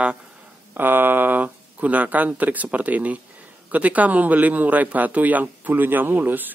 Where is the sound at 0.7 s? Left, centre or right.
Right.